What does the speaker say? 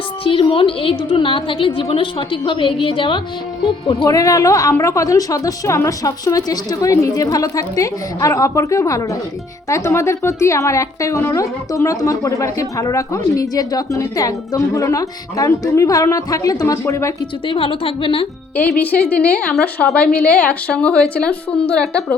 স্থির মন, এই দুটো না থাকলে জীবনে সঠিকভাবে এগিয়ে যাওয়া খুব কঠিন। ভোরের আলো আমরা কজন সদস্য, আমরা সবসময় চেষ্টা করি নিজে ভালো থাকতে আর অপরকেও ভালো রাখতে। তাই তোমাদের প্রতি আমার একটাই অনুরোধ, তোমরা তোমার পরিবারকে ভালো রাখো, নিজের যত্ন নিতে একদম ভুলো না, কারণ তুমি ভালো না থাকলে তোমার পরিবার কিছুতেই ভালো থাকবে না। এই বিশেষ দিনে আমরা সবাই মিলে একসঙ্গে হয়েছিলাম সুন্দর একটা।